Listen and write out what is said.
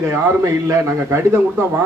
யாருமே இல்லை, நாங்கள் கடிதம் கொடுத்தா.